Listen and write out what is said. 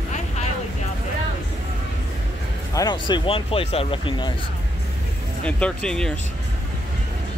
I highly doubt that. I don't see one place I recognize in 13 years.